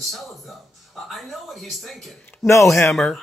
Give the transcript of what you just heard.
Sell it, though. I know what he's thinking. No, Hammer.